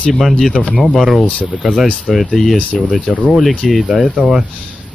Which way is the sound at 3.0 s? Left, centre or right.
Right.